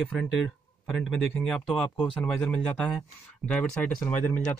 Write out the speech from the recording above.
Front में देखेंगे आप तो आपको सनवाइज़र मिल जाता है, driver side sun visor मिल जाता है।